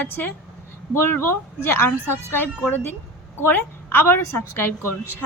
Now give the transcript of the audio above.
আছে বলবো যে আনসাবস্ক্রাইব করে দিন, করে আবারও সাবস্ক্রাইব করুন।